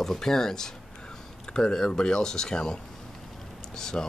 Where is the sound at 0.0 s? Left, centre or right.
Centre.